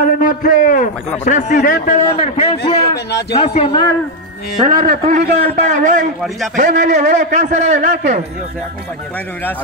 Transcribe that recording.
De nuestro presidente de Emergencia Nacional de la República del Paraguay, don Eliodoro Cáceres Velázquez. Bueno, gracias.